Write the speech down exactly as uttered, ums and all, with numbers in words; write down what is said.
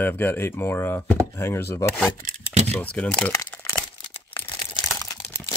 I've got eight more uh, hangers of update, so let's get into it.